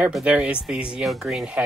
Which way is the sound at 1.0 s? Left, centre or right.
Centre.